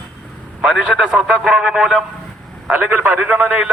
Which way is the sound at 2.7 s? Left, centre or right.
Right.